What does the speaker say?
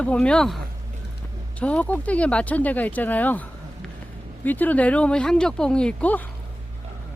보면 저 꼭대기에 마천대가 있잖아요. 밑으로 내려오면 향적봉이 있고.